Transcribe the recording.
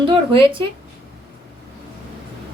হয়েছে।